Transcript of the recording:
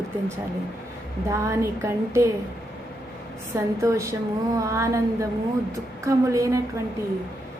గుర్తించాలి. దానికంటే సంతోషము, ఆనందము, దుఃఖము లేనటువంటి.